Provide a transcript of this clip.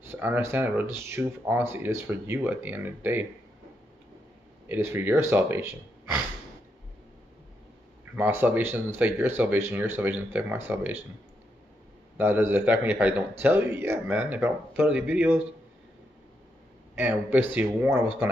So understand it, bro. This truth, honestly, it is for you at the end of the day. It is for your salvation. My salvation doesn't affect your salvation. Your salvation doesn't affect my salvation. Now, does it affect me if I don't tell you? Yeah, man. If I don't put out the videos and basically warn what's going to